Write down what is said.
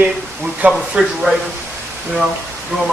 With a couple refrigerators, you know, doing my